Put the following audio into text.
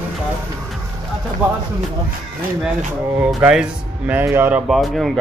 अच्छा बात सुनो। नहीं, मैंने तो गाइस मैं यार अब आ गया हूँ।